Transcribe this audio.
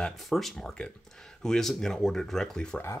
That first market who isn't going to order it directly for